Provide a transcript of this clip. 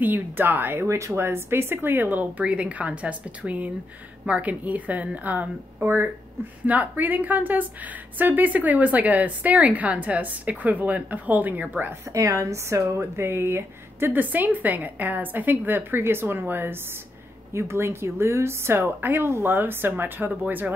You Die, which was basically a little breathing contest between Mark and Ethan, or not breathing contest. So basically it was like a staring contest equivalent of holding your breath. And so they did the same thing as, I think the previous one was you blink, you lose. So I love so much how the boys are